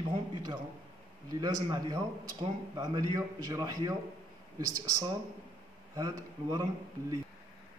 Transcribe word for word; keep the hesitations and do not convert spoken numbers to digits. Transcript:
Fibrome utérin اللي لازم عليها تقوم بعملية جراحية لاستئصال هذا الورم اللي.